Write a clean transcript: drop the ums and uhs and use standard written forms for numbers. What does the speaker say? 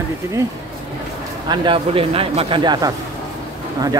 Di sini anda boleh naik makan di atas. Di